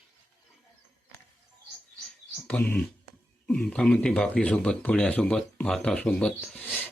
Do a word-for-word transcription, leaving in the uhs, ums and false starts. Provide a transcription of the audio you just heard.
आपण काय म्हणते, भाकरीसोबत, पोळ्यासोबत, भातासोबत.